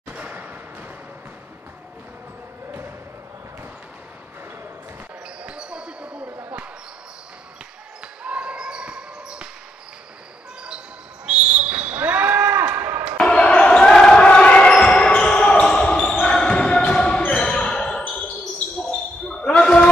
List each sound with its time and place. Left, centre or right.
0.1 s a sound: right
5.4 s basketball bounce: centre
8.2 s basketball bounce: centre
11.2 s basketball bounce: centre; by 12.6 s right
13.2 s basketball bounce: centre
19.2 s basketball bounce: centre